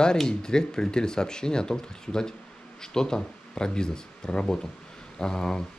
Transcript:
И в директ прилетели сообщения о том, что хотите узнать что-то про бизнес, про работу.